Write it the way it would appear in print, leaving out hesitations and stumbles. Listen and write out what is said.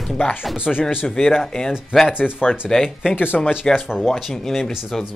Aqui embaixo. Eu sou Junior Silveira and that's it for today. Thank you so much, guys, for watching e lembre-se todos.